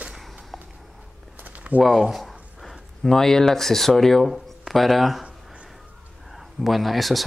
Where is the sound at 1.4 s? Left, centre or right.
Right.